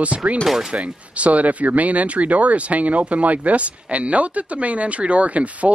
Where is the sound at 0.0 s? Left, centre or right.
Right.